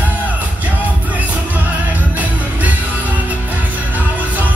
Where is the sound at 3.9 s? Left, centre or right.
Right.